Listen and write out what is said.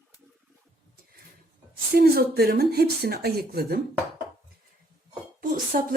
Semizotlarımın hepsini ayıkladım. Bu sapları